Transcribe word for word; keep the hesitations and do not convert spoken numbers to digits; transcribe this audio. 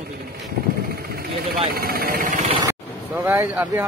ठीक है भाई। तो गाइस अभी हम।